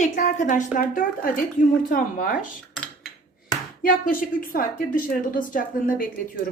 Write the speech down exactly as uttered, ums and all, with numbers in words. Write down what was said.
Öncelikle arkadaşlar dört adet yumurtam var. Yaklaşık üç saattir dışarıda oda sıcaklığında bekletiyorum.